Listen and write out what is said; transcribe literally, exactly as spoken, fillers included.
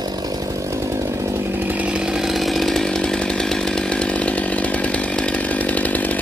(no speech)